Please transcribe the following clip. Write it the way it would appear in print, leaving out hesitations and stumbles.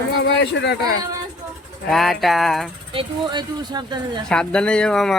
আবার এসো, tata. Tata. একটু একটু সাবধানে যা। সাবধানে যাও মামা।